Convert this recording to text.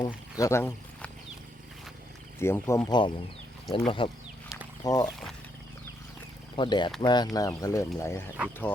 กำลัง เตรียมความพร้อมเห็นไหมครับ พอแดดมาน้ำก็เริ่มไหลอยู่ท่อ